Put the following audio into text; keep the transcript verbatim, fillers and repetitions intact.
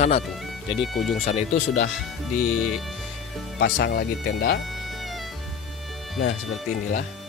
Sana tuh. Jadi ke ujung sana itu sudah dipasang lagi tenda. Nah, seperti inilah.